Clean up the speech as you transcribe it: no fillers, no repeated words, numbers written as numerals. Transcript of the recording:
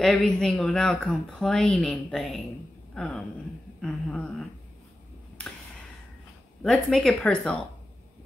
Everything without complaining thing. Let's make it personal.